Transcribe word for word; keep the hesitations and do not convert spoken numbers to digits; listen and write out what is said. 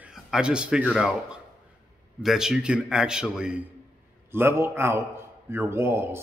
I just figured out that you can actually level out your walls.